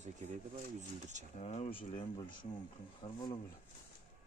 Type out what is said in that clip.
Kerakda boyagi zuldirchalar. Ha, o'shalar ham bo'lishi mumkin. Har bola bo'ladi.